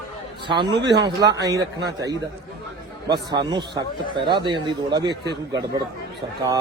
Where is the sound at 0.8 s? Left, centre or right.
Right.